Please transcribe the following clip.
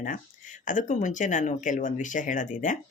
ಅದಕ್ಕೂ ಮುಂಚೆ ನಾನು ಕೆಲವೊಂದು ವಿಷಯ ಹೇಳೋದಿದೆ.